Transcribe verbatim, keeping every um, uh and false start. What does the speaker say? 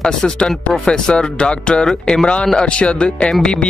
Assistant professor doctor Imran Arshad M B B.